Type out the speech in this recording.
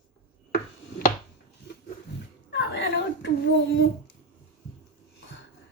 Uomo.